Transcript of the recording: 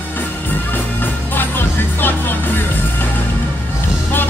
Bad man thing, bad man play.